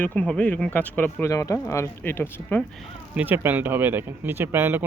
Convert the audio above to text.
এরকম হবে, এরকম কাজ করা পুরো জামাটা। আর এটা হচ্ছে আপনার নিচে প্যানেলটা হবে, দেখেন নিচে প্যানেলে।